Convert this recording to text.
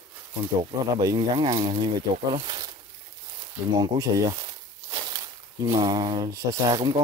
Con chuột đó đã bị rắn ăn, như người chuột đó đó. Bị mòn củ xì à. Nhưng mà xa xa cũng có.